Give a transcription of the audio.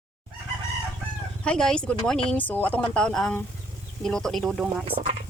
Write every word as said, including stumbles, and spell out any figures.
Hi guys, good morning. So atong lantawon ang niluto ni Dodong nga is.